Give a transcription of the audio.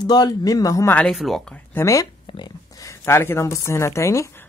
مما هم عليه في الواقع. تمام. تعالى كده نبص هنا تاني.